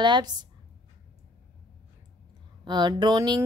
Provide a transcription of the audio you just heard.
Collapse, drowning.